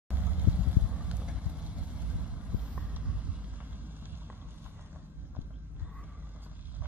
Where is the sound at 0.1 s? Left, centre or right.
Right.